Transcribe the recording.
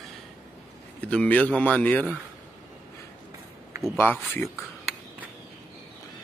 E da mesma maneira o barco fica.